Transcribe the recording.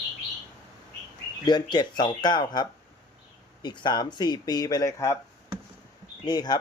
เดือน 729 ครับ อีก 3-4 ปีไปเลยครับ นี่ครับ